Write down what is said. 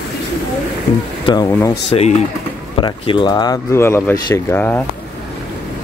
Então, não sei para que lado ela vai chegar.